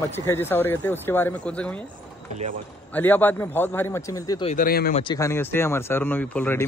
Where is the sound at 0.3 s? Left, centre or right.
Centre.